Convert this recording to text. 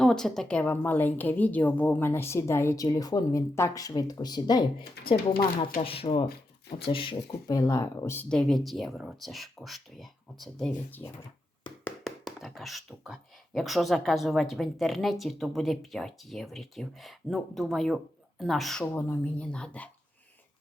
Ну, оце таке вам маленьке відео, бо у мене сідає телефон, він так швидко сідає. Це бумага та, що оце ж купила ось 9 євро. Це ж коштує. Оце 9 євро. Така штука. Якщо заказувати в інтернеті, то буде 5 євриків. Ну, думаю, на що воно мені треба?